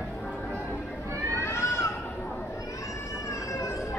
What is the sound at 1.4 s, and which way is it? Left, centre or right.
Children playing, left.